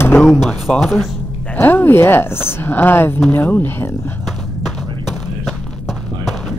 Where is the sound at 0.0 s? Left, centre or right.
Left.